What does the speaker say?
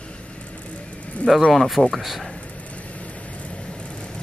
Doesn't want to focus.